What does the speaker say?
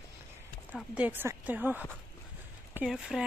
तो आप देख सकते हो कि।